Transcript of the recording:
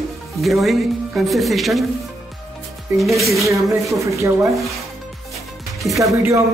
Grohe conceal system Indian kit में हमने इसको फिट किया हुआ है। इसका वीडियो हम।